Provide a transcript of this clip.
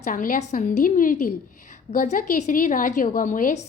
चांगल्या संधी मिळतील. गजकेसरी राजयोगामुळे.